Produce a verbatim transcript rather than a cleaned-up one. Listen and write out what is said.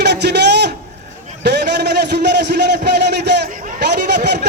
चिन्ह दोघांमध्ये सुंदर अशी लढत पाहायला मिळते. गाडीला.